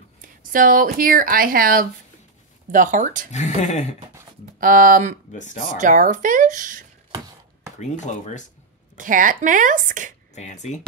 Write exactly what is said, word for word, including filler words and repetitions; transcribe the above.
So here I have the heart. um, The star. Starfish. Green clovers. Cat mask. Fancy.